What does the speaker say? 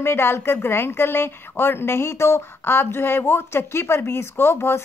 में डालकर ग्राइंड कर लें, और नहीं तो आप जो है वो चक्की पर भी इसको बहुत।